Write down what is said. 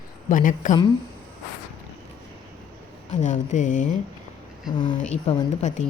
வணக்கம். அதாவது இப்போ வந்து பார்த்திங்க.